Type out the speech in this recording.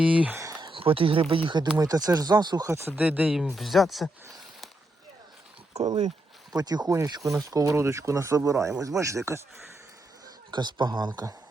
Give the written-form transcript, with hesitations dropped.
І по ті гриби їхати, думаю, та це ж засуха, це де їм взятися. Коли потихонечку на сковородочку насобираємось, бачите, якась поганка.